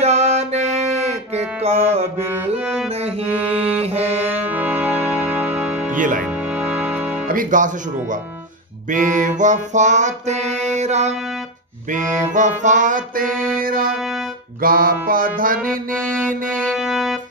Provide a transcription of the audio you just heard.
जाने के काबिल नहीं है। ये लाइन अभी गा से शुरू होगा। बेवफा तेरा, बेवफा तेरा, गा पा धनी नी नी।